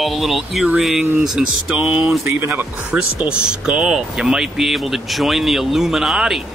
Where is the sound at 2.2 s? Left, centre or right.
Right.